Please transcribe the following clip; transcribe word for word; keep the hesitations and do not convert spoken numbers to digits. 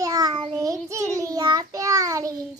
प्यारी चिड़िया प्यारी।